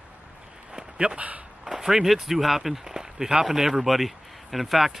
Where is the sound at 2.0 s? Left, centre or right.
Centre; by 3.4 s right.